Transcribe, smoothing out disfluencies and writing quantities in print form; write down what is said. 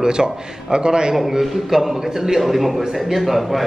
Lựa chọn. Con này mọi người cứ cầm một cái chất liệu thì mọi người sẽ biết là con này.